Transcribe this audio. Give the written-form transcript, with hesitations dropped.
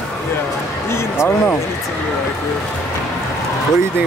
Yeah, you can I don't know. Anything you like it. What do you think?